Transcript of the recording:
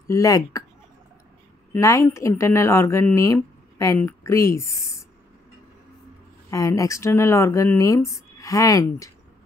Leg. Ninth internal organ name pancreas. And external organ names hand.